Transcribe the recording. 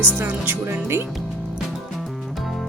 చూపిస్తాను చూడండి.